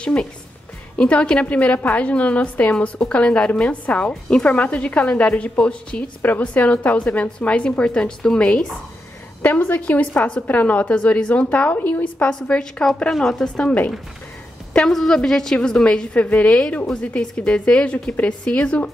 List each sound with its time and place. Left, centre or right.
0.0 s a woman's voice: centre
9.4 s a woman's voice: left